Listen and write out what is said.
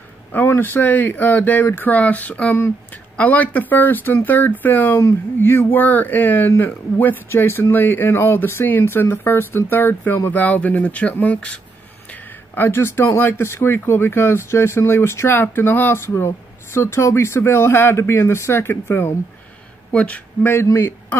I want to say, David Cross, I like the first and third film you were in with Jason Lee in all the scenes in the first and third film of Alvin and the Chipmunks. I just don't like the Squeakquel because Jason Lee was trapped in the hospital, so Toby Seville had to be in the second film, which made me